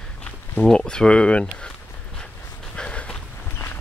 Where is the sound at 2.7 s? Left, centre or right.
Left.